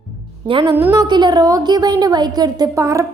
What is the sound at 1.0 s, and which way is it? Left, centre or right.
A woman's voice, right.